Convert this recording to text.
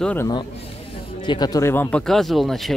Но те, которые я вам показывал в начале.